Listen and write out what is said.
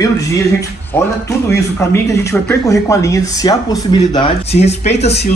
Primeiro dia a gente olha tudo isso, o caminho que a gente vai percorrer com a linha, se há possibilidade, se respeita-se.